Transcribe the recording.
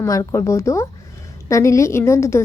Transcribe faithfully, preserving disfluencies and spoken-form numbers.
ಮಾಡ್ಕೊಳ್ಬೋದು. ನಾನಿಲ್ಲಿ ಇನ್ನೊಂದು ದೋಸೆ.